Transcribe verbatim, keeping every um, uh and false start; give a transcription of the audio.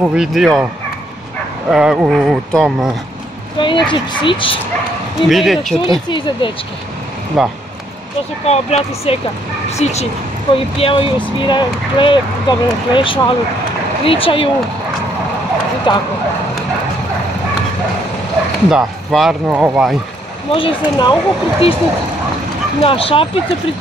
Vidio e, u tom... To je inače psić. Ima i za Vidjet ćete. curice i za dečke. Da. To su kao brat i seka, psići koji pjevaju, sviraju, ple, dobro ne plešu, ali pričaju i tako. Da, stvarno ovaj... Može se na uho pritisnut, na šapicu.